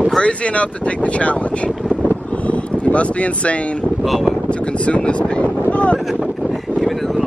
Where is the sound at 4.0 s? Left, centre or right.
Centre.